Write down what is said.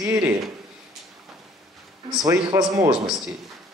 Сфере своих возможностей.